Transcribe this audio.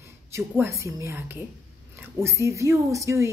Chukua simu yake, usiview sijui.